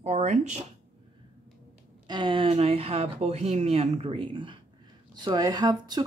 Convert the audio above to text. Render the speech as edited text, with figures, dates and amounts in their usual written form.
Orange, and I have Bohemian Green. So I have two